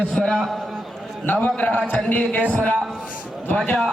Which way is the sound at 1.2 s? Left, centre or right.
Left.